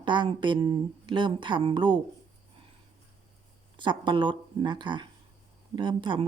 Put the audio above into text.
ตั้งเป็นเริ่มทำลูก สับปะรดนะคะ เริ่มทำ